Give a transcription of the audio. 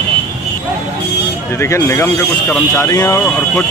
ये देखिए निगम के कुछ कर्मचारी हैं और कुछ।